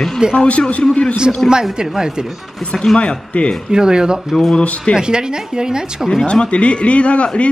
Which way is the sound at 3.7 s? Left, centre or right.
Centre.